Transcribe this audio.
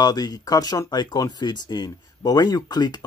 The caption icon fades in, but when you click